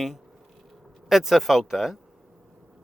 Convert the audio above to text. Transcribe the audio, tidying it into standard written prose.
ECVT.